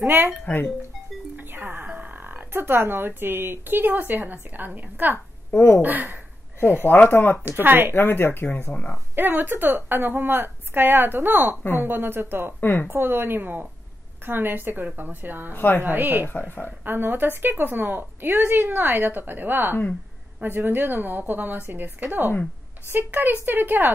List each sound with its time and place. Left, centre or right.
0.0 s a woman's voice: right
5.5 s speech: left
5.8 s a woman's voice: right
6.6 s speech: left
7.4 s a woman's voice: right
7.9 s speech: left
9.1 s a woman's voice: right
15.5 s speech: left
15.8 s a woman's voice: right
16.3 s speech: left
16.8 s a woman's voice: right